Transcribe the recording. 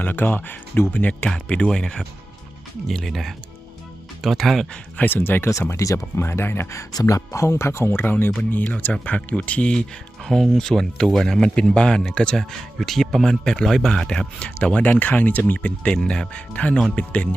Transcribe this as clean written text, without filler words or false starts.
แล้วก็ดูบรรยากาศไปด้วยนะครับ นี่เลยนะ ก็ถ้าใครสนใจก็สามารถที่จะแบบมาได้นะสำหรับห้องพักของเราในวันนี้เราจะพักอยู่ที่ห้องส่วนตัวนะมันเป็นบ้านนะก็จะอยู่ที่ประมาณ 800 บาทนะครับ แต่ว่าด้านข้างนี้จะมีเป็นเต็นท์นะครับ ถ้านอนเป็นเต็นท์